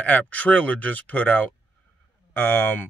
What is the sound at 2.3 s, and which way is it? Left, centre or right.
Speech, left.